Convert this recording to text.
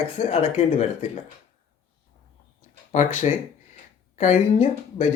Tax അടയ്ക്കേണ്ടി വരത്തില്ല. പക്ഷേ കഴിഞ്ഞ.